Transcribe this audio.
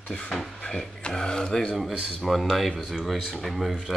Different pick. This is my neighbours who recently moved